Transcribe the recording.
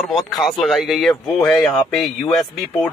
और बहुत खास लगाई गई है वो है यहाँ पे USB port.